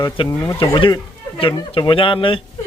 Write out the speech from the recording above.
จนมันจนบ่ยืดจนบ่ย่านเลย